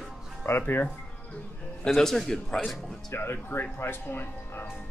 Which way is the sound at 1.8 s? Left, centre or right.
Centre.